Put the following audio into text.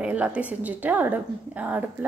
எல்லாத்தையும் செஞ்சுட்டு அடுப்பில்.